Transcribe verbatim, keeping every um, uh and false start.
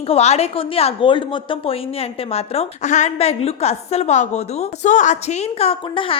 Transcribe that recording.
ఇంకా వాడే కొంది ఆ గోల్డ్ మొత్తం పోయింది అంటే మాత్రం hand bag look అస్సలు బాగోదు. సో ఆ చైన్ కాకుండా.